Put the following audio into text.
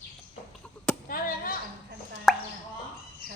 ได้เลยนะ คันตา